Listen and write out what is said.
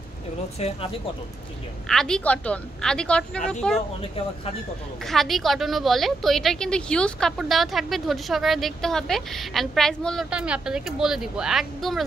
এগুলো হচ্ছে আদি কটন, ইন্ডিয়ান। আদি কটন, আদি কটনের উপর অনেকে আবার খাদি কটন, খাদি কটনও বলে। তো এটার কিন্তু হিউজ কাপড় দেওয়া থাকবে, ধৈর্য সহকারে দেখতে হবে। এন্ড প্রাইস মূল্যটা আমি আপনাদেরকে বলে দিব, একদম।